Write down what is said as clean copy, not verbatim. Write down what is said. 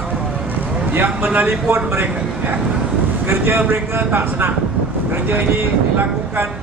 Yang menelpon mereka, ya. Kerja mereka tak senang. Kerja ini dilakukan.